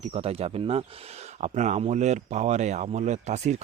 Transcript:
কথায় যাবেন না। আপনার আমলের পাওয়ারে, আমলের তাসির।